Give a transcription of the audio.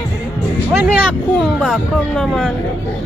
When we are Kumba, come now, man.